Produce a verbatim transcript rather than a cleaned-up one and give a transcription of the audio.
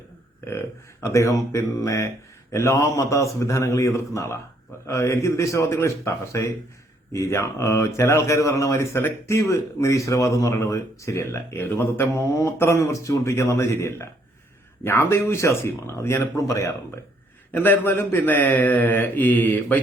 ഏഹ് അദ്ദേഹം പിന്നെ എല്ലാ മത സംവിധാനങ്ങളെയും എതിർക്കുന്ന ആളാണ്. എനിക്ക് നിരീശ്വരവാദികളെ ഇഷ്ടമാണ്. പക്ഷേ ഈ രാ- ഏഹ് ചില ആൾക്കാർ പറയുന്ന മാതിരി സെലക്റ്റീവ് നിരീശ്വരവാദം എന്ന് പറയുന്നത് ശരിയല്ല. ഒരു മതത്തെ മാത്രം വിമർശിച്ചുകൊണ്ടിരിക്കുക എന്ന് പറഞ്ഞാൽ ശരിയല്ല. ഞാൻ ദൈവവിശ്വാസിയുമാണ്, അത് ഞാൻ എപ്പോഴും പറയാറുണ്ട്. എന്തായിരുന്നാലും പിന്നെ ഈ.